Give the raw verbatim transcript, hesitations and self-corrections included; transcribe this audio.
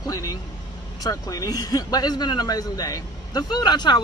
Cleaning, truck cleaning. But it's been an amazing day. The food I tried.